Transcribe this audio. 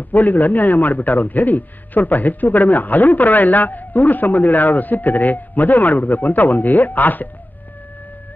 ಪೋಲಿಗಳು ಅನ್ಯಾಯ ಮಾಡಿಬಿಟ್ಟಾರು ಅಂತ ಹೇಳಿ ಸ್ವಲ್ಪ ಹೆಚ್ಚು ಕಡಿಮೆ ಆದರೂ ಪರವಾಗಿಲ್ಲ, ದೂರ ಸಂಬಂಧಿಗಳು ಯಾರಾದರೂ ಸಿಕ್ಕಿದ್ರೆ ಮದುವೆ ಮಾಡಿಬಿಡ್ಬೇಕು ಅಂತ ಒಂದೇ ಆಸೆ.